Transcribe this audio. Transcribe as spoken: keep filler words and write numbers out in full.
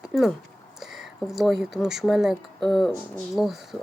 Ну, влогів, тому що в мене е, влог.